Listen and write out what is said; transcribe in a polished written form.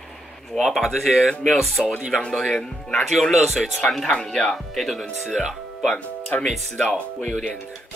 我要把这些没有熟的地方都先拿去用热水汆烫一下，给墩墩吃了，不然他都没吃到，我也有点。